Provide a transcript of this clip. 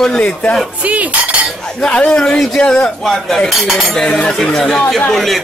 Bolletta? Sì. No, avevano iniziato. Guarda, e qui viene bene la signora. Che bolletta.